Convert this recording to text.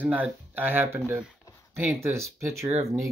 I happened to paint this picture of